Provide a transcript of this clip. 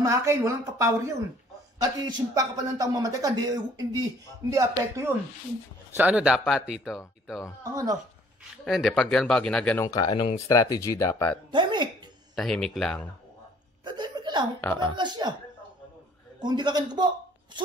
Makain, walang kapower yun. At isimpa ka pa ng taong mamatay ka, hindi apekto yun. So ano dapat, Tito? Ito. Ang ano? Eh, hindi, pag ba ginaganon ka, anong strategy dapat? Tahimik! Tahimik lang. Tahimik ka lang. Oo. Papalas siya. Kung hindi ka kinukubo,